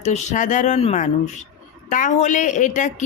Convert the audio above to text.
তো সাধারণ মানুষ। তাহলে এটা কি?